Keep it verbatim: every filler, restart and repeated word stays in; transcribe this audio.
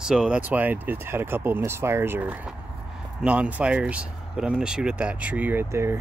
So that's why it had a couple of misfires or non-fires. But I'm gonna shoot at that tree right there.